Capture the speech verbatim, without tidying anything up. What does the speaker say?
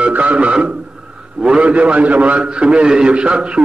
գարնան, որովհետև այն ժամանակ ձմեռ էր եւ շատ ցուրտ։